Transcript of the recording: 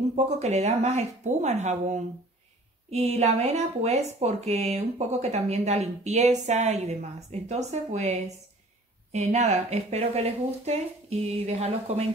Un poco que le da más espuma al jabón. Y la avena, pues, porque un poco que también da limpieza y demás. Entonces, pues, nada, espero que les guste y dejar los comentarios.